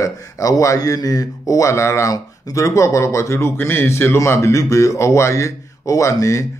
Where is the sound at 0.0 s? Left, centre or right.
Left.